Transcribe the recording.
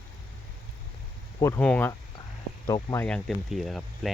โพดโฮงอะ ตกมาอย่างเต็มที่แล้วครับ